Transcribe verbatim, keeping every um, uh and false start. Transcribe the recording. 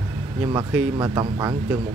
Nhưng mà khi mà tầm khoảng chừng một.